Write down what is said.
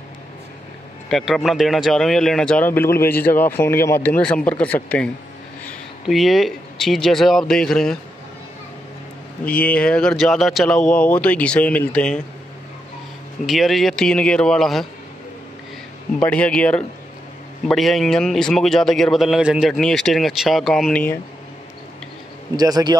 Tractor अपना देना चाह रहे हो या लेना चाह रहे हो, बिल्कुल बेझिझक आप फ़ोन के माध्यम से संपर्क कर सकते हैं। तो ये चीज़ जैसे आप देख रहे हैं ये है, अगर ज़्यादा चला हुआ हो तो ये घिसे हुए मिलते हैं। गियर ये 3 गियर वाला है, बढ़िया गियर, बढ़िया इंजन, इसमें कोई ज़्यादा गियर बदलने का झंझट नहीं है। स्टीयरिंग अच्छा काम नहीं है। जैसा कि।